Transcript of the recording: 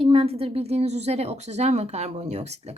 Pigmentidir bildiğiniz üzere oksijen ve karbondioksitle.